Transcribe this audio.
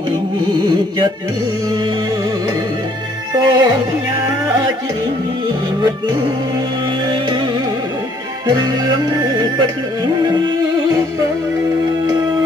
ចិត្តសូមផ្ញើជីវិតរឿងពិតនឹង។